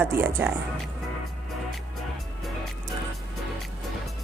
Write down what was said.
दिया जाए।